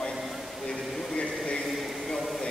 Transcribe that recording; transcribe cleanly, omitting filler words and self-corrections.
They doing things, film.